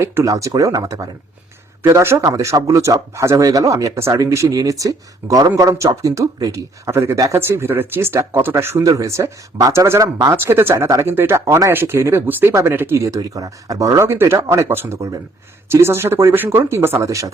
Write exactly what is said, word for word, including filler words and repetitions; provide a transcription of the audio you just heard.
একটু লালচে করেও নামাতে পারেন। প্রিয় দর্শক, আমাদের সবগুলো চপ ভাজা হয়ে গেল। আমি একটা সার্ভিং ডিশে নিয়ে নিচ্ছি। গরম গরম চপ কিন্তু রেডি। আপনাদেরকে দেখাচ্ছি ভেতরের চিজটা কতটা সুন্দর হয়েছে। বাচ্চারা যারা মাছ খেতে চায় না, তারা কিন্তু এটা অনায়াসে খেয়ে নেবে, বুঝতেই পারবেন এটা কি দিয়ে তৈরি করা। আর বড়রাও কিন্তু এটা অনেক পছন্দ করবেন। চিলি সসের সাথে পরিবেশন করুন কিংবা সালাদের সাথে।